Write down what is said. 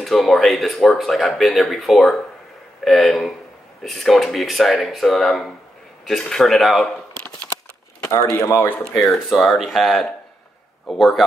To them, or hey, this works, like I've been there before, and this is going to be exciting. So I'm just printed out. I'm always prepared, so I already had a workout.